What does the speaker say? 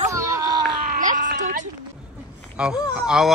आओ आओ।